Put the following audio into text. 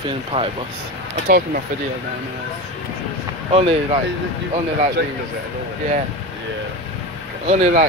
Being party bus. I'm talking my video now anyways. Only like Jake does it, yeah. Yeah. Only like.